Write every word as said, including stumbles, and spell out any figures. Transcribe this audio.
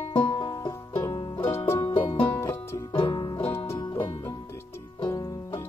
Bum ditty bum and ditty bum ditty bum and ditty bum.